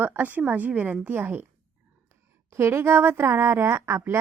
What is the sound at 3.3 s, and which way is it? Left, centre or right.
Speech, right.